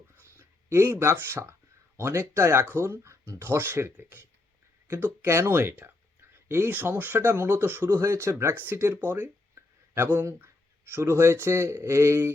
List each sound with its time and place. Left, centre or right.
0.2 s speech: right